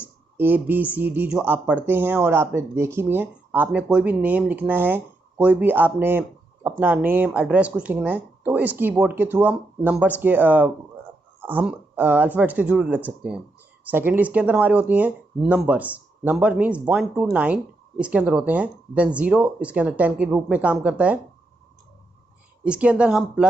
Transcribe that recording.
A B C D जो आप पढ़ते हैं और आपने देखी भी है। आपने कोई भी नेम लिखना है, कोई भी आपने अपना नेम एड्रेस कुछ लिखना है तो इस कीबोर्ड के थ्रू हम नंबर्स के हम अल्फ़ाबेट्स के थ्रू लिख सकते हैं। सेकेंडली इसके अंदर हमारी होती हैं numbers. Number means 1 to 9 इसके अंदर होते हैं। Then 0 इसके अंदर 10 के रूप में काम करता है। इसके अंदर हम प्लस।